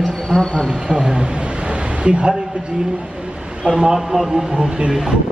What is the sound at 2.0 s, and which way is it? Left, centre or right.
Speech, right.